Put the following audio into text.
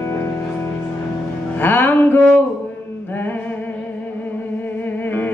I'm going back.